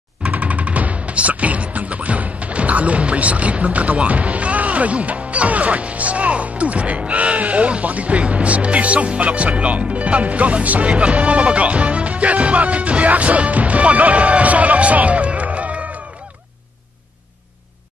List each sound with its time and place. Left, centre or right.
0.3 s speech: right